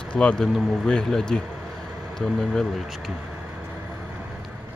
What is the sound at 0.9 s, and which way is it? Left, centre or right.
Speech, centre.